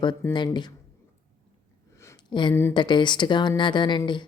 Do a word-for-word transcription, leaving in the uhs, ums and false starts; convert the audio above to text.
పోతుందండి. ఎంత టేస్ట్గా ఉన్నదోనండి.